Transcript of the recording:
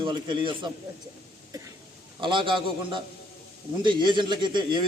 వాళ్ళకి తెలియజేస్తాం. అలా కాకోకుండా ముందే ఏజెంట్లకైతే ఏ